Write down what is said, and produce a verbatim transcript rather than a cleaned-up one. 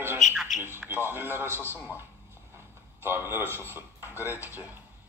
Geç, geçeceğiz. Tahminler açılsın mı? Tahminler açılsın. Grade iki.